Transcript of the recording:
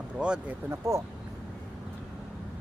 Abroad. Ito na po.